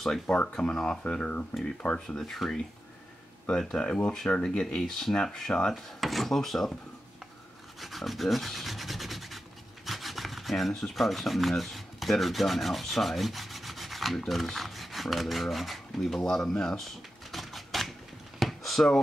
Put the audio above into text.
Like bark coming off it, or maybe parts of the tree. But I will try to get a snapshot close-up of this. And this is probably something that's better done outside. It does rather leave a lot of mess. So